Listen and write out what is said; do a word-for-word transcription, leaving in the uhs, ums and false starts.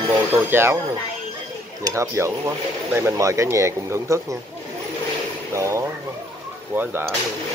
Vô tô cháo luôn, nhìn hấp dẫn quá. Đây mình mời cả nhà cùng thưởng thức nha. Đó, quá đã luôn.